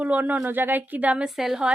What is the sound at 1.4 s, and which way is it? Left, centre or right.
Speech, centre.